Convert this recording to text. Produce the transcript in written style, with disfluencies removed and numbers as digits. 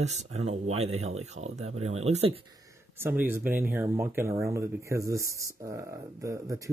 I don't know why the hell they call it that, but anyway, it looks like somebody has been in here monkeying around with it because this the two